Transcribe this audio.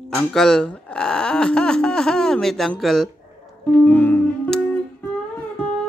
Uncle. Ah, meet uncle.